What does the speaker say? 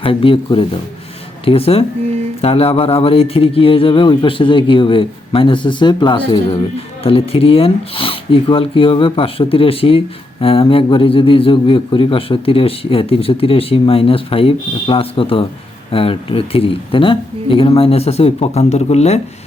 5 বিয়োগ করে দাও, ঠিক আছে? তাহলে আবার এই থ্রি কী হয়ে যাবে? ওই পাশে যায় কী হবে? মাইনাস এসে প্লাস হয়ে যাবে। তাহলে 3n equal কী হবে? 583। আমি একবারে যদি যোগ বিয়োগ করি, 583, 383 মাইনাস 5 প্লাস কত? থ্রি, তাই না? এখানে মাইনাস আছে, ওই পক্ষান্তর করলে।